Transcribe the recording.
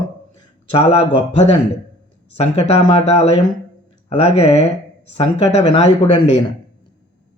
చాలా గొప్పదండి సంకటామాత ఆలయం. అలాగే సంకట వినాయకుడండి ఈయన.